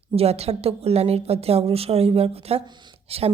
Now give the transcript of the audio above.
যথার্থ কল্যাণের পথে অগ্রসর হইবার কথা। স্বামী।